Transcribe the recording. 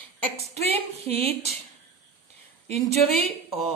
Extreme heat injury.